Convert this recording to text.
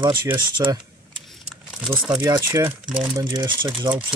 Jeszcze zostawiacie, bo on będzie jeszcze grzał.